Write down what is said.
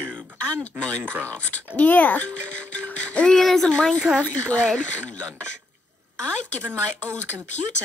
And Minecraft. Yeah. And there's a Minecraft bread. Lunch. I've given my old computer.